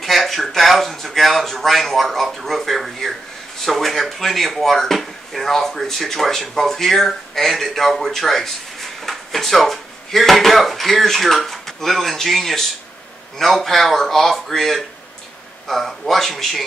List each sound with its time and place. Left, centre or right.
0.0 s speech: centre
13.7 s speech: centre